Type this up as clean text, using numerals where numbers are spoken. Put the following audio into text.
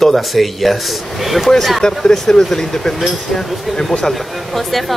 Todas ellas. ¿Me puedes citar tres héroes de la independencia en voz alta? Josefa.